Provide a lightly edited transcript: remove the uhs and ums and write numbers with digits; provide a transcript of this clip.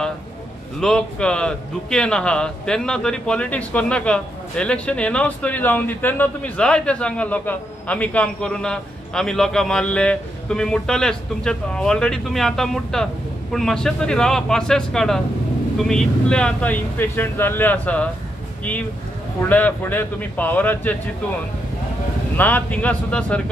लोक दुखेन आहा तेन्ना तरी पॉलिटिक्स करनाका. इलेक्शन एनावन्स तरी जावन दी, तेन्ना तुमी जाय तें सांगा लोकांक, आमी काम करुना, आमी लोकांक मारले. तुमी मुट्टलेच, तुमचे ऑलरेडी तुमी आतां मुट्टा, पूण मातशें तरी रावा, पासेस काडा. तुमी इतले आतां इम्पेशंट जाल्ले आसा की फुडें फुडें तुमी पावराचे चिंतून ना थिंगा सुद्दां सरकार.